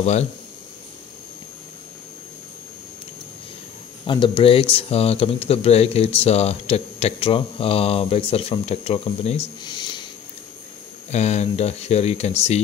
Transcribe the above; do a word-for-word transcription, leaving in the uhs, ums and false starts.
While. And the brakes, uh, coming to the brake, it's uh, Tektro. Uh, brakes are from Tektro companies. And uh, here you can see.